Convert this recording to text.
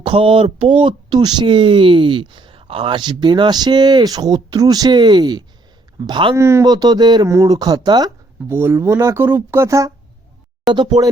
খর প্রত্যুষে, আসবে না সে শত্রু সে, ভাঙব তোদের মূর্খতা, বলবো না করূপ কথা। তো পড়ে।